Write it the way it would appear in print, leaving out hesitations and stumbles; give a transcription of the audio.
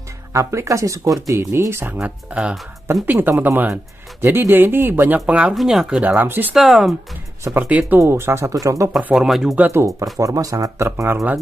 Aplikasi security ini sangat penting teman-teman. Jadi dia ini banyak pengaruhnya ke dalam sistem. Seperti itu. Salah satu contoh performa juga tuh. Performa sangat terpengaruh lagi.